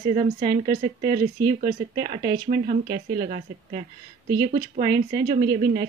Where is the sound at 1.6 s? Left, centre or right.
Right.